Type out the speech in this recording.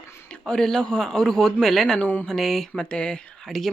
ಅವರೆಲ್ಲ ಅವರು ಹೋದ್ಮೇಲೆ ನಾನು ಮನೆ ಮತ್ತು ಅಡುಗೆ.